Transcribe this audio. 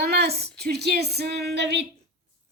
Olamaz. Türkiye sınırında bir.